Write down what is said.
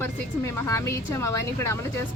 6 మేము హామీ ఇచ్చాము, అవన్నీ కూడా అమలు.